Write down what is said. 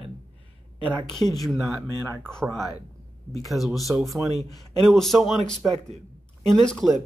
And I kid you not, man, I cried because it was so funny and it was so unexpected. In this clip,